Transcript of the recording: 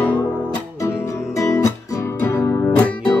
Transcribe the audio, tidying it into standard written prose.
Lonely when you're